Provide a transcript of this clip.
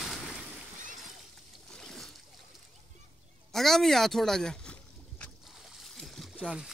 اگانہہ وی آ تھوڑا جیہا۔ چل۔